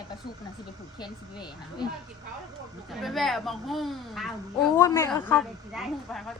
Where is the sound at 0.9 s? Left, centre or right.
Centre.